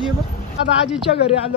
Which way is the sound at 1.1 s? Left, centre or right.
Left.